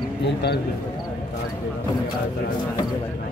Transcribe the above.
Mumtaz Begum.